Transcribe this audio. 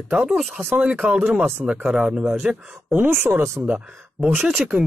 Daha doğrusu Hasan Ali Kaldırım aslında kararını verecek. Onun sonrasında boşa çıkınca